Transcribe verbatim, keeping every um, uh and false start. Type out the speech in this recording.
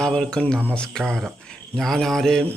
എല്ലാവർക്കും നമസ്കാരം. ഞാൻ ആരെയും.